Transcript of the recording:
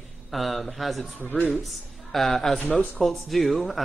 has its roots, as most cults do,